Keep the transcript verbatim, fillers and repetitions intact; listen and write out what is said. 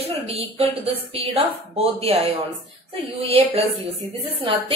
Will be equal to the speed of both the ions. So U A plus U C. This is nothing.